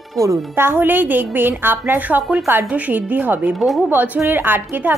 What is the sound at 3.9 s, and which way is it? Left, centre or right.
A woman's voice, right.